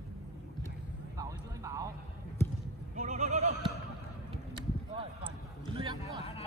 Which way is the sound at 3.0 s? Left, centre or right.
Right.